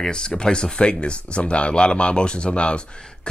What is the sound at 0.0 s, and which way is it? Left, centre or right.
Speech, left.